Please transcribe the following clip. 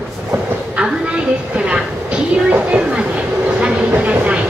危ないですから黄色い線までお下がりください。